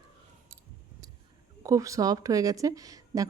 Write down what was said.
খুব সফট হয়ে গেছে। দেখো।